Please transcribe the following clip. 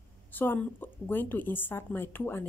So I'm going to insert my 2 and